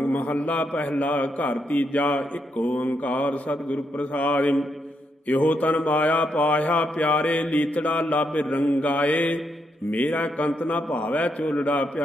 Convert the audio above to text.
محلہ پہلا گھر تیجا۔ اک اونکار ستگر پرساد۔ ایہو تن مایا پایا پیارے، لیتڑا لبھ رنگائے۔ میرا کنت نہ بھاوے چولڑا۔